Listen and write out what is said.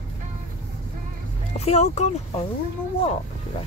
Have they all gone home or what?